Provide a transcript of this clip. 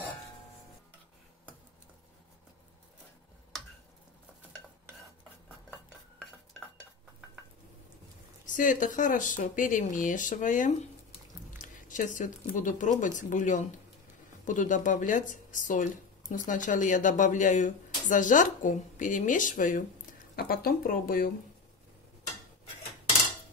Все это хорошо перемешиваем. Сейчас я буду пробовать бульон. Буду добавлять соль. Но сначала я добавляю зажарку, перемешиваю, а потом пробую.